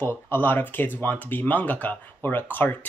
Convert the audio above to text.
A lot of kids want to be mangaka or a cartoon.